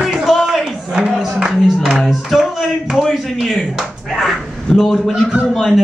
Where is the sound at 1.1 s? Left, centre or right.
Centre.